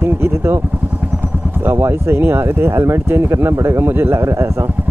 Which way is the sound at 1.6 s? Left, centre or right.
Right.